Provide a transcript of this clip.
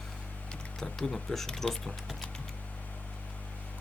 Так, тут напишу просто.